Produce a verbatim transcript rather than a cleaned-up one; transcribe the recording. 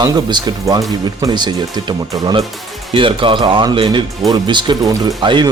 தங்க பிஸ்கட் வாங்கி விற்பனை செய்ய திட்டமிட்டுள்ளனர். இதற்காக ஆன்லைனில் ஒரு பிஸ்கட் ஒன்று ஐநூறு.